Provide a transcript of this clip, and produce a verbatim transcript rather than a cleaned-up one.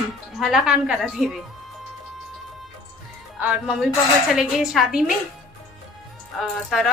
हला कान करा थी वे। और मम्मी पापा चले गए शादी में। तरह।